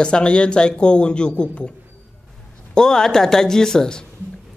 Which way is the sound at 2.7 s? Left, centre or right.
Centre.